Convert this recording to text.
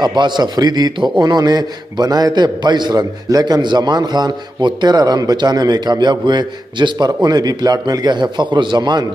अब्बास अफरीदी, तो उन्होंने बनाए थे 22 रन, लेकिन जमान खान वो 13 रन बचाने में कामयाब हुए, जिस पर उन्हें भी प्लाट मिल गया है। फ़खरुज़्ज़मान।